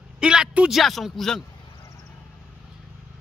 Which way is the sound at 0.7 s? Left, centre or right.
Centre.